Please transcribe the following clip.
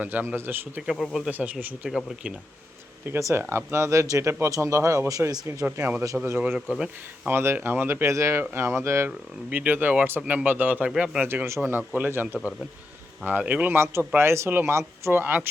যে আমরা যে সুতি কাপড় বলতেছি আসলে সুতি কাপড় কিনা, ঠিক আছে? আপনাদের যেটা পছন্দ হয় অবশ্যই স্ক্রিনশট নিয়ে আমাদের সাথে যোগাযোগ করবেন। আমাদের আমাদের পেজে, আমাদের ভিডিওতে হোয়াটসঅ্যাপ নাম্বার দেওয়া থাকবে, আপনারা যে কোনো সময় নক করলে জানতে পারবেন। আর এগুলো মাত্র প্রাইস হলো মাত্র 800।